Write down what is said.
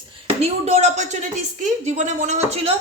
New door opportunities কি? জীবনে মনে হচ্ছিল।